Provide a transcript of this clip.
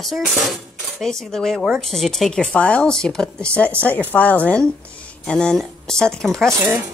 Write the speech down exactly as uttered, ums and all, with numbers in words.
Basically, the way it works is you take your files, you put set, set your files in, and then set the compressor.